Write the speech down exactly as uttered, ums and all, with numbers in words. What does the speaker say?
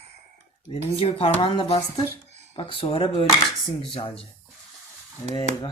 Benim gibi parmağınla bastır. Bak sonra böyle çıksın güzelce. Evet bak.